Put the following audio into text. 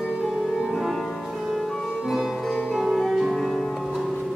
(no speech)